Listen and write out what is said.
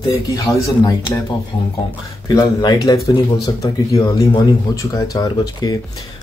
है कि how is the night life of Hong Kong. फिलहाल नाइट लाइफ तो नहीं बोल सकता क्योंकि अर्ली मॉर्निंग हो चुका है, 4 बज के।